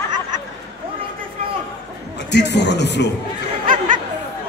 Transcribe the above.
Tiet four on the floor.